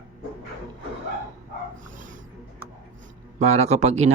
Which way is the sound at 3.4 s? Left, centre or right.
Right.